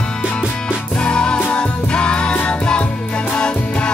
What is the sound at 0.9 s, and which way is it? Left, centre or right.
Music, left.